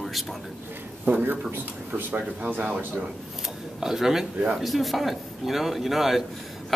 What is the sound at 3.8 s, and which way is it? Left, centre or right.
A man's voice, centre.